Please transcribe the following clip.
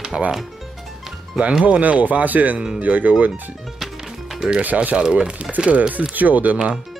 好不好？然后呢，我发现有一个问题，有一个小小的问题，这个是旧的吗？